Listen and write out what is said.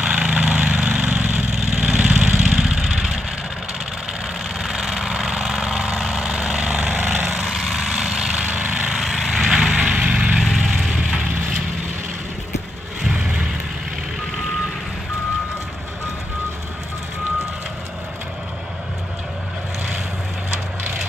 (no speech)